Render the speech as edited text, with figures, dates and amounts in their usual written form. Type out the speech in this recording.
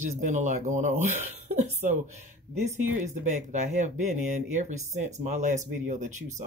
Just been a lot going on. So this here is the bag that I have been in ever since my last video that you saw.